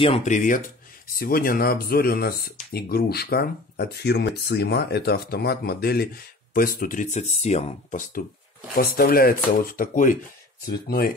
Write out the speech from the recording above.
Всем привет! Сегодня на обзоре у нас игрушка от фирмы Cyma. Это автомат модели P137. Поставляется вот в такой цветной